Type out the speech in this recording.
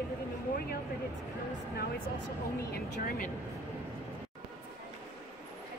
A little memorial, but it's closed now. It's also only in German.